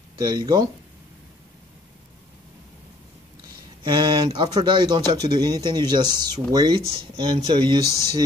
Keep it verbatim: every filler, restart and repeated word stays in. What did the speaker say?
There you go. And after that, you don't have to do anything. You just wait until you see.